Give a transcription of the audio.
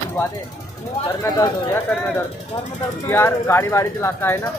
Sir में दर्द हो गया, सर में दर्द यार, गाड़ी वाड़ी चलाता है ना।